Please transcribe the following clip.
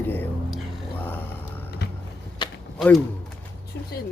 이래요. 와. 아유.